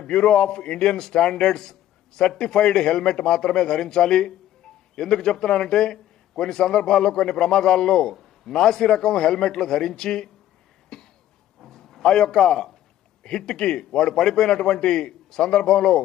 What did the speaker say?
Bureau of Indian Standards certified helmet మాత్రమే ధరించాలి. ఎందుకు చెప్తున్నానంటే కొన్ని సందర్భాల్లో, కొన్ని ప్రమాదాల్లో నాసి రకం హెల్మెట్లు ధరించి ఆ యొక్క హిట్కి వాడు పడిపోయినటువంటి సందర్భంలో.